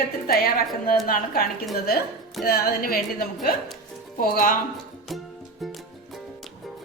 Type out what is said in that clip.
തയ്യാറാക്കുന്നതെന്നാണ് കാണിക്കുന്നത്. അതിന് വേണ്ടി നമുക്ക് പോകാം.